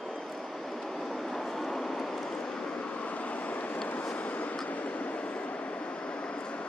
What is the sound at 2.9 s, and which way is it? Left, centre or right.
Vehicle, left.